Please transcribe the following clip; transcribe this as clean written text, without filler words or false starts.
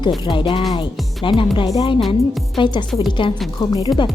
เกิดรายได้ และนำรายได้นั้นไปจัดสวัสดิการสังคมในรูปแบบ